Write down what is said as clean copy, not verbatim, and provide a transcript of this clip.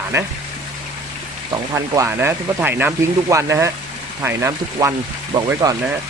นะ 2,000 กว่านะถ้าถ่ายน้ำทิ้งทุกวันนะฮะ ถ่ายน้ำทุกวันบอกไว้ก่อนนะฮะ